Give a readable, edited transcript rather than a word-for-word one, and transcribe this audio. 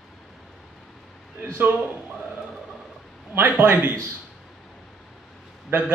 So, my point is, the